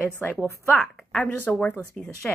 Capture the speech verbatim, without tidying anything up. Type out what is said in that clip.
It's like, well, fuck, I'm just a worthless piece of shit.